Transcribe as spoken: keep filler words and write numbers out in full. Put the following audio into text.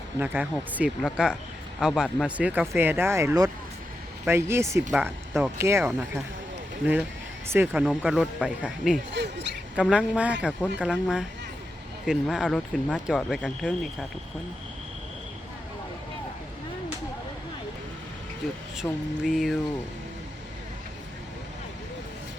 นะคะหกสิบแล้วก็เอาบัตรมาซื้อกาแฟได้ลด ไป ยี่สิบ บาทต่อแก้วนะคะ หรือซื้อขนมก็ลดไปค่ะ นี่ กำลังมาค่ะคนกำลังมา ขึ้นมาเอารถขึ้นมาจอดไว้กลางเทิงนี่ค่ะทุกคน จุดชมวิว